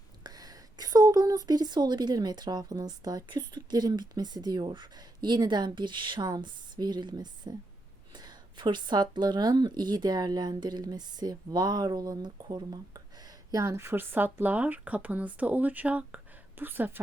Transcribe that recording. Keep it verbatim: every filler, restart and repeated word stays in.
Küs olduğunuz birisi olabilir mi etrafınızda? Küslüklerin bitmesi diyor. Yeniden bir şans verilmesi. Fırsatların iyi değerlendirilmesi, var olanı korumak. Yani fırsatlar kapınızda olacak. Bu sefer